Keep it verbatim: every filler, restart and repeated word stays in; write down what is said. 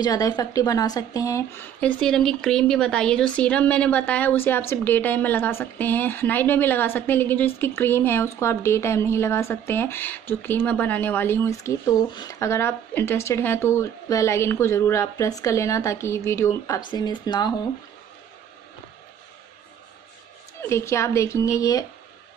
ज़्यादा इफेक्टिव बना सकते हैं। इस सीरम की क्रीम भी बताइए, जो सीरम मैंने बताया है उसे आप सिर्फ डे टाइम में लगा सकते हैं, नाइट में भी लगा सकते हैं, लेकिन जो इसकी क्रीम है उसको आप डे टाइम नहीं लगा सकते हैं, जो क्रीम मैं बनाने वाली हूँ इसकी। तो अगर आप इंटरेस्टेड हैं तो बेल आइकन को ज़रूर आप प्रेस कर लेना ताकि ये वीडियो आपसे मिस ना हो। देखिए आप देखेंगे ये।